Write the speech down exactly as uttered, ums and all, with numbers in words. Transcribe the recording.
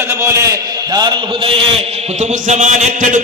പോലെ ദാറുൽ ഹുദയെ ഖുതുബുസ്സമാൻ ഏറ്റെടുത്തു.